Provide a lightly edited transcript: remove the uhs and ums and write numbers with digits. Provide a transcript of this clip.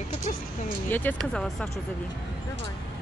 Это просто ко мне. Я тебе сказала, Сашу зови. Давай.